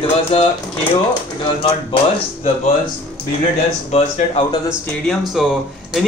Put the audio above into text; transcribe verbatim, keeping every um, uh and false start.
It was a K O, it was not burst. The burst, Beyblade just bursted out of the stadium. So any